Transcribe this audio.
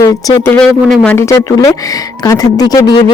চেতড়ে মানে মাটিটা তুলে কাঁথার দিকে দিয়ে।